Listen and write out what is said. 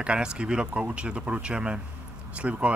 Lekárenských výrobkov určite doporučujeme slivkové.